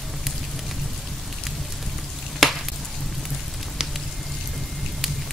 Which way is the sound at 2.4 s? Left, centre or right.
Centre.